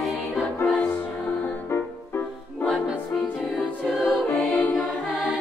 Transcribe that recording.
The question, what must we do to win your hand?